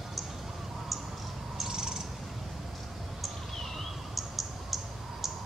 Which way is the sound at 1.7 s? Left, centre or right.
Right.